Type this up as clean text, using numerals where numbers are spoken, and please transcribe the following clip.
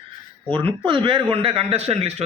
ஒரு 30 பேர் கொண்ட கண்டஸ்டன்ட் லிஸ்ட்.